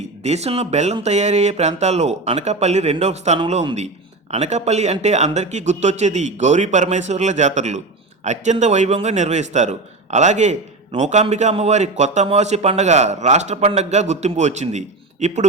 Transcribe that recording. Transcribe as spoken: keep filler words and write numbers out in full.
దేశంలో బెల్లం తయారయ్యే ప్రాంతాల్లో అనకాపల్లి రెండవ స్థానంలో ఉంది. అనకాపల్లి అంటే అందరికీ గుర్తొచ్చేది గౌరీ పరమేశ్వరుల జాతరలు అత్యంత వైభవంగా నిర్వహిస్తారు. అలాగే నూకాంబిక అమ్మవారి కొత్త అమావాస్య పండగ రాష్ట్ర పండగగా గుర్తింపు వచ్చింది. ఇప్పుడు.